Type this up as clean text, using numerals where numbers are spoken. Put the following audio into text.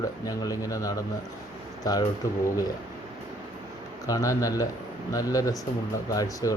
ഞങ്ങളിങ്ങനെ നടന്ന് താഴോട്ട് പോവുകയാണ്. കാണാൻ നല്ല നല്ല രസമുള്ള കാഴ്ചകൾ.